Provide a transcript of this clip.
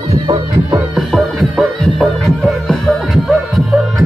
(no speech)